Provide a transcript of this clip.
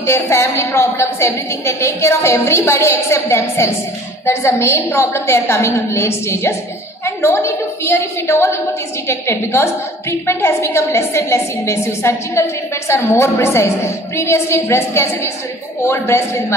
Their family problems, everything. They take care of everybody except themselves. That is the main problem. They are coming in late stages. And no need to fear if at all it is detected, because treatment has become less and less invasive. Surgical treatments are more precise. Previously, breast cancer, we used to remove whole breast with